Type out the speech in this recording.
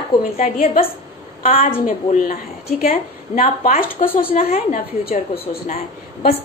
आपको मिलता है डियर, बस आज में बोलना है, ठीक है ना, पास्ट को सोचना है ना फ्यूचर को सोचना है, बस।